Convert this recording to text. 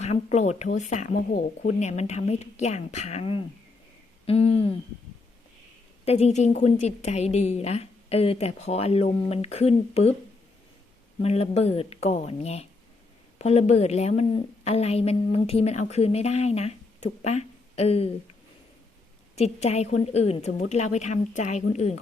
ความโกรธโทสะโมโหคุณเนี่ยมันทำให้ทุกอย่างพัง แต่จริงๆคุณจิตใจดีนะ เออ แต่พออารมณ์มันขึ้นปุ๊บ มันระเบิดก่อนไง พอระเบิดแล้วมันอะไรมันบางทีมันเอาคืนไม่ได้นะ ถูกปะเออ จิตใจคนอื่น สมมุติเราไปทำใจคนอื่น